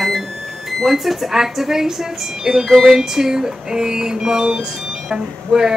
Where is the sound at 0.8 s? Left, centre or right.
Centre.